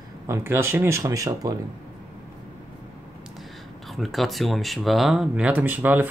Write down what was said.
במקרה השני יש 5 פועלים. אנחנו לקראת סיום המשוואה. בניית המשוואה.